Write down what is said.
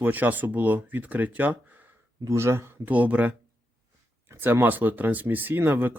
Свого часу було відкриття дуже добре. Це масло трансмісійне.